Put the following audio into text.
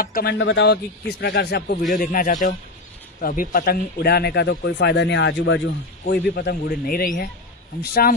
आप कमेंट में बताओ कि किस प्रकार से आपको वीडियो देखना चाहते हो। तो अभी पतंग उड़ाने का तो कोई फ़ायदा नहीं, आजू बाजू कोई भी पतंग उड़ नहीं रही है। हम शाम।